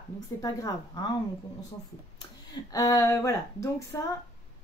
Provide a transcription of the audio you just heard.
Donc c'est pas grave, hein, on s'en fout. Voilà, donc ça,